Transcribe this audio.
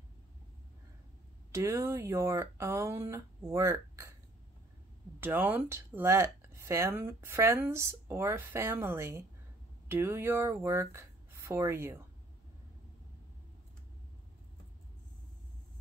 Do your own work. Don't let friends or family do your work for you.